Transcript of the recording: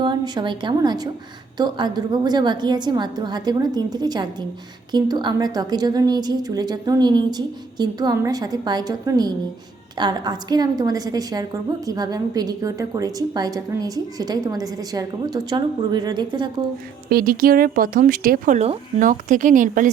সবাই কেমন আছো? তো আর দুর্গাপূজা বাকি আছে মাত্র হাতে গোনা 3 থেকে 4 দিন। কিন্তু আমরা ত্বকের যত্ন নিয়েছি, চুলের যত্নও নিয়ে নিয়েছি, কিন্তু আমরা সাথে পায়ের যত্ন নিয়ে নিই। আর আজকের আমি তোমাদের সাথে শেয়ার করব কিভাবে আমি পেডিকিওরটা করেছি, পায়ের যত্ন নিয়েছি, সেটাই তোমাদের সাথে শেয়ার করব। তো চলো পুরো ভিডিওটা দেখতে থাকো। পেডিকিওরের প্রথম স্টেপ হলো নখ থেকে নেল পালিশ।